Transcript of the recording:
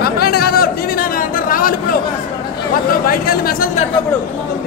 Complaint కాదు, TV9 అందరు రావాలి ఇప్పుడు. మొత్తం బయటకు వెళ్ళి మెసేజ్ పెట్టుకో ఇప్పుడు.